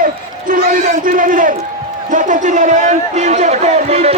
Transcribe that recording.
চিল্লানি দেন, চিল্লানি দেন, যত চিল্লাবেন তিন চক্কর, তিন।